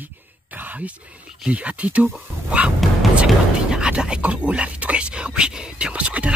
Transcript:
Guys, lihat itu. Wow, sepertinya ada ekor ular itu guys. Wih, dia masuk ke dalam.